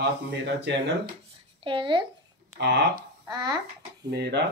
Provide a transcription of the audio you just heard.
आप मेरा चैनल, आप मेरा।